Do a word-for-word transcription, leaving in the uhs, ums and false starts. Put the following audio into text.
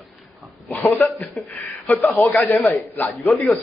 我覺得佢不可解就因為嗱，如果呢個。